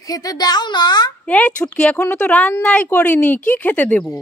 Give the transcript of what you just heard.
খেতে দাও না। এই ছুটকি, এখনো তো রান্নাই করিনি, কি খেতে দেবো?